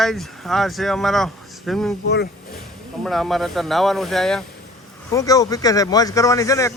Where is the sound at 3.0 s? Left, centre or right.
Centre.